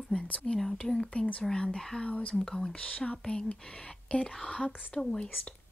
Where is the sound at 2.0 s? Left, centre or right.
Left.